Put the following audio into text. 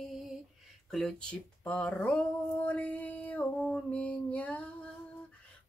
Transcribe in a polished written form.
Ключи, пароли у меня.